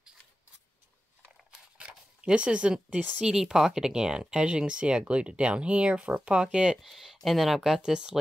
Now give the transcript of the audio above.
This is the CD pocket again. As you can see, I glued it down here for a pocket. And then I've got this